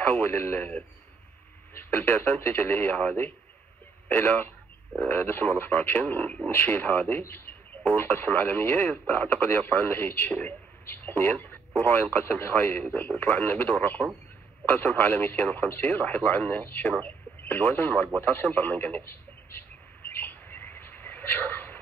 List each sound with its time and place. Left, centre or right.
0.0 s speech: left
1.8 s speech: left
6.5 s speech: left
17.0 s radio: left